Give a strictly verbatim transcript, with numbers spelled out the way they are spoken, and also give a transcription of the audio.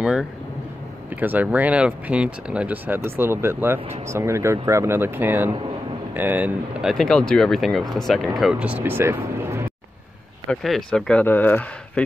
Because I ran out of paint and I just had this little bit left, so I'm gonna go grab another can, and I think I'll do everything with the second coat just to be safe. Okay, so I've got a face